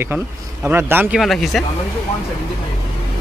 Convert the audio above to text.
এইখন আপোনাৰ দাম কিমান ৰাখিছে? দাম ৰাখিছোঁ 175।